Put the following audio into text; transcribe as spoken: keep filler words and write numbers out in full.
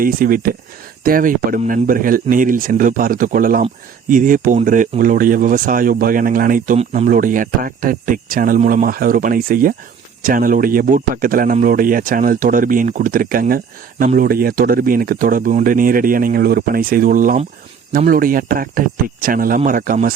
பேசிவிட்டு தேவைப்படும் நண்பர்கள் நேரில் சென்று பார்த்து கொள்ளலாம். இதே போன்று உங்களுடைய விவசாய உபகரணங்கள் அனைத்தும் நம்மளுடைய tractor tech channel மூலமாக விற்பனை செய்ய சேனலுடைய போர்ட் பக்கத்தில் நம்மளுடைய சேனல் தொடர்பு எண் கொடுத்துருக்காங்க. நம்மளுடைய தொடர்பு எண்ணுக்கு தொடர்பு கொண்டு நேரடியாக நீங்கள் விற்பனை செய்து கொள்ளலாம். நம்மளுடைய டிராக்டர் டெக் சேனலை மறக்காமல்.